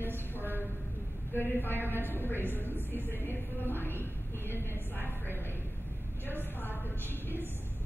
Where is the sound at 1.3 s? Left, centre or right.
Left.